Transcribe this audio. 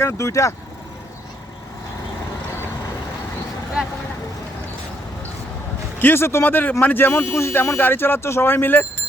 দুইটা। কি হয়েছে তোমাদের? মানে যেমন খুশি তেমন গাড়ি চালাচ্ছ সবাই মিলে।